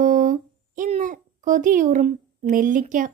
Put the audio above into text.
ഇന്ന് കൊതിയൂറും നെല്ലിക്ക.